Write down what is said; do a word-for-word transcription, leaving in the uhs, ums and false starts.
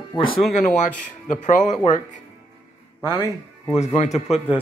We're soon gonna watch the pro at work, Mommy, who is going to put the